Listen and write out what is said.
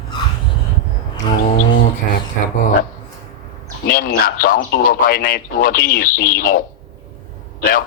อ๋อครับครับพ่อ เน้นหนักสองตัวไปในตัวที่46แล้ว